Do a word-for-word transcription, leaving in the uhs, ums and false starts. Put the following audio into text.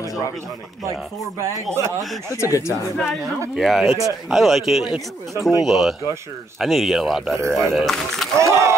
Like four bags of other shit. It's a good time. Yeah, it's. I like it. It's cool to. I need to get a lot better at it.